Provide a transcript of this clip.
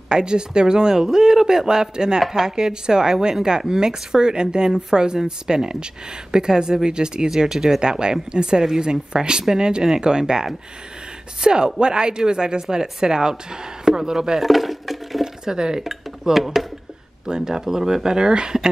There was only a little bit left in that package, so I went and got mixed fruit and then frozen spinach because it'd be just easier to do it that way instead of using fresh spinach and it going bad. So what I do is I just let it sit out for a little bit so that it will blend up a little bit better.